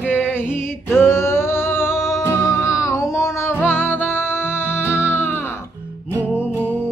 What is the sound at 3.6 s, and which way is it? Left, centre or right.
Music, left.